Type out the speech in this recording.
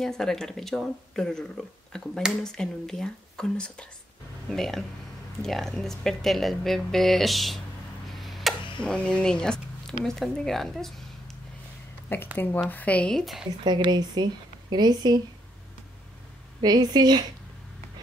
Arreglarme yo. Acompáñanos en un día con nosotras. Vean, ya desperté las bebés. Como mis niñas, cómo están de grandes. Aquí tengo a Fate. Está Gracie. Gracie. Gracie.